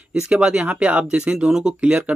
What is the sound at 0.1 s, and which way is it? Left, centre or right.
Speech, centre.